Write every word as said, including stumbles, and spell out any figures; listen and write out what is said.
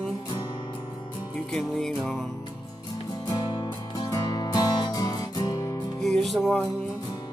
You can lean on. He is the one.